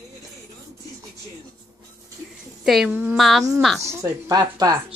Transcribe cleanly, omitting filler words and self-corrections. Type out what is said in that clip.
Say mama. Say papa.